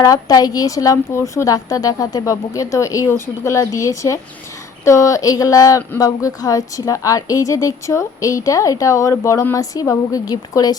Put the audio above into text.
খারাপ, তাই গিয়েছিলাম পরশু ডাক্তার দেখাতে বাবুকে। তো এই ওষুধগুলো দিয়েছে, তো এইগুলা বাবুকে খাওয়াচ্ছিল। আর এই যে দেখছো এইটা, এটা ওর বড় মাসি বাবুকে গিফট করেছে।